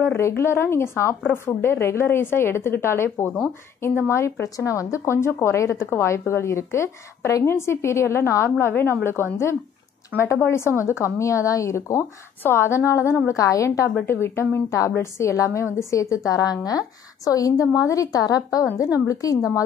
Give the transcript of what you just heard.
ரெகுலராக நீங்கள் சாப்பிட்ற ஃபுட்டே ரெகுலரைஸாக எடுத்துக்கிட்டாலே போதும், இந்த மாதிரி பிரச்சனை வந்து கொஞ்சம் குறையிறதுக்கு வாய்ப்புகள் இருக்குது. ப்ரெக்னென்சி பீரியடில் நார்மலாகவே நம்மளுக்கு வந்து மெட்டபாலிசம் வந்து கம்மியாக தான் இருக்கும். ஸோ அதனால தான் நம்மளுக்கு iron tablet, vitamin tablets எல்லாமே வந்து சேர்த்து தராங்க. ஸோ இந்த மாதிரி தரப்ப வந்து நம்மளுக்கு இந்த மாதிரி.